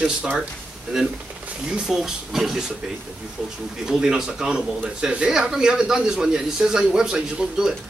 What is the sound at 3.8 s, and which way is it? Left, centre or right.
Speech, centre.